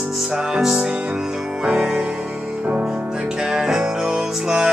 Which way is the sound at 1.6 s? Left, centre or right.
Right.